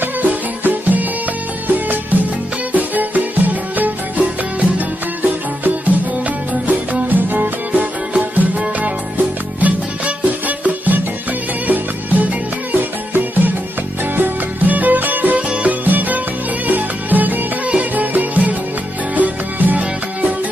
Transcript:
(no speech)